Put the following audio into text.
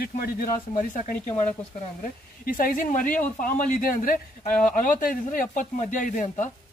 Visit ಮಾಡಿದ್ದೀರಾ ಮರಿ ಸಾಕಾಣಿಕೆ ಮಾಡೋಕ್ಕೋಸ್ಕರ ಅಂದ್ರೆ, ಈ ಸೈಜಿನ ಮರಿ ಅವ್ರ ಫಾರ್ಮಲ್ಲಿ ಇದೆ ಅಂದ್ರೆ 65ರಿಂದ 70 ಮಧ್ಯ ಇದೆ ಅಂತ.